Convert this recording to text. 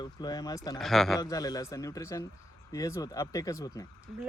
Phloem असतं ना, block झालेलं असतं, न्यूट्रिशन हेच होत, अपटेकच होत नाही.